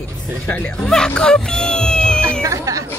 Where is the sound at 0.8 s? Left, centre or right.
Centre.